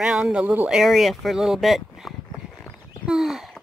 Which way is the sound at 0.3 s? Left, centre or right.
Centre.